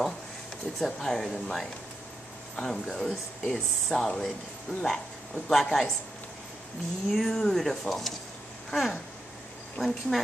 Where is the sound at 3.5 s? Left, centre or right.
Centre.